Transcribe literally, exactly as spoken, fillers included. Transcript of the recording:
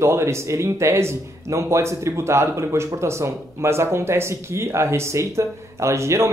Dólares, ele em tese não pode ser tributado pelo imposto de importação, mas acontece que a Receita, ela geralmente